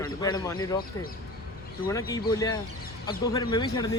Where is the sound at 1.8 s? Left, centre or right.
Centre.